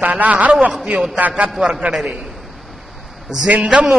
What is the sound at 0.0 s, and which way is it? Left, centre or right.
A man's voice, right.